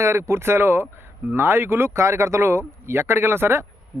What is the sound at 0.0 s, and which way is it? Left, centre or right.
Speech, right.